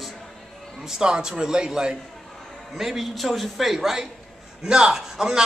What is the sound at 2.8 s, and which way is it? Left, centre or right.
Speech, centre.